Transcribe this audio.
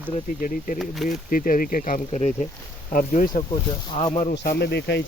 કુદરતી જડીબુટ્ટી તરીકે કામ કરે છે. આપ જોઈ શકો છો, આ અમારું સામે દેખાય.